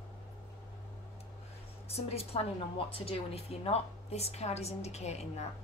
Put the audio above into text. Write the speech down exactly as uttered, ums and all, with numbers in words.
Somebody's planning on what to do, and if you're not, this card is indicating that.